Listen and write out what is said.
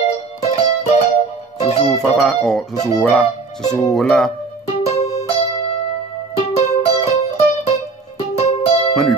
ซูซูฟาฟาออซูซูลาซูซูลา When we